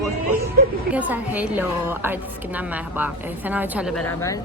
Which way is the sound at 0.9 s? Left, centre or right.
Centre.